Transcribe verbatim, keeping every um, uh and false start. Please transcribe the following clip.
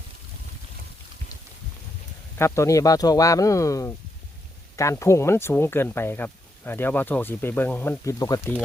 ครับตัวนี้บ่าวโชคว่ามัน การพุ่งมันสูงเกินไปครับอ่าเดี๋ยวบ่าวโชคสิไปเบิ่งมันผิดปกติ